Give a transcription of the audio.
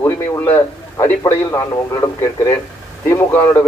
உரிமை உள்ள அடிப்படையில் நான் உங்களிடம் கேட்கிறேன். திமுக.